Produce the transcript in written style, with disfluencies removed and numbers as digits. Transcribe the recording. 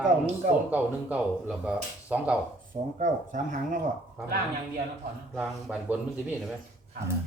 919 0919แล้วก็29 29สามหางเนาะพ่อ ล่างอย่างเดียวนะพ่อเนาะ ล่างบันบนมันสิมีเห็นไหม ครับ